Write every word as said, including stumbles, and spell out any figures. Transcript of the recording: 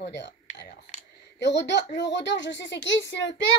Rôdeur. Alors, le rôdeur, le rôdeur, je sais c'est qui, c'est le père.